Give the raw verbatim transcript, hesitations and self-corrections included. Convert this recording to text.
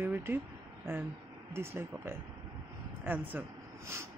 Derivative and this like of answer.